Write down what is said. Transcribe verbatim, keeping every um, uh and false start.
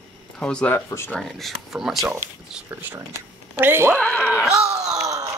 How is that for strange? For myself, it's very strange.